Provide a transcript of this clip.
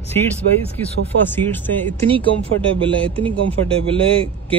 Seats भाई इसकी sofa seats हैं, इतनी कंफर्टेबल है, इतनी कंफर्टेबल है कि।